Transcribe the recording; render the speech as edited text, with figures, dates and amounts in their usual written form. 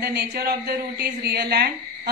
The nature of the root is real and